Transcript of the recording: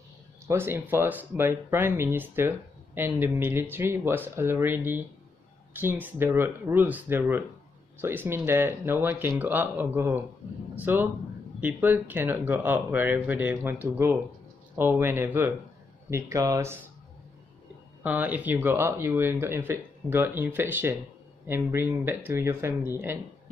Was enforced by Prime Minister and the military was already kings the road, rules the road. So it means that no one can go out or go home. So people cannot go out wherever they want to go or whenever, because if you go out, you will got infection and bring back to your family, and